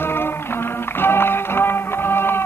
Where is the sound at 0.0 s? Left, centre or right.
Left.